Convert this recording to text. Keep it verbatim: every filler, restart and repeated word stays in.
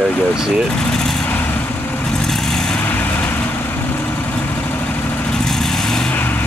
There you guys see it.